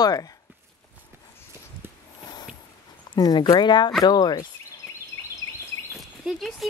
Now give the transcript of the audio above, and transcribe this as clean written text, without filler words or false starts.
In the great outdoors. Did you see